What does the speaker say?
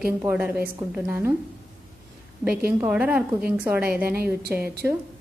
Baking powder వేసుకుంటున్నాను. Baking powder or cooking soda ఏదైనా use చేయొచ్చు.